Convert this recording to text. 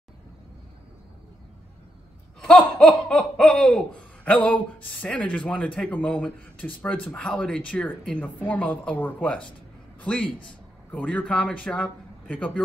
Ho, ho, ho, ho! Hello, Santa just wanted to take a moment to spread some holiday cheer in the form of a request. Please go to your comic shop, pick up your